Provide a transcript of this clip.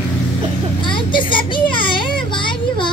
आज तो सभी आए, वाह जी वाह।